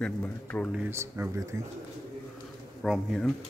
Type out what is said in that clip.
You can buy trolleys, everything from here.